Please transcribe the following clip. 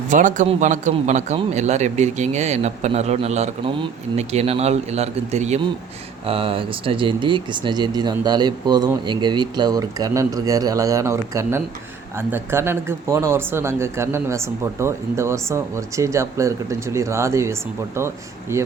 வணக்கம் வணக்கம் வணக்கம். எல்லோரும் எப்படி இருக்கீங்க? என்னப்ப நல்லா இருக்கணும். இன்றைக்கி என்ன நாள் எல்லாருக்கும் தெரியும். கிருஷ்ண ஜெயந்தி. கிருஷ்ண ஜெயந்தி வந்தாலே போதும், எங்கள் வீட்டில் ஒரு கண்ணன் இருக்கார், அழகான ஒரு கண்ணன். அந்த கண்ணனுக்கு போன வருஷம் நாங்கள் கண்ணன் வேஷம் போட்டோம். இந்த வருஷம் ஒரு சேஞ்ச் ஆப்பில் இருக்கட்டும்னு சொல்லி ராதை வேஷம் போட்டோம்.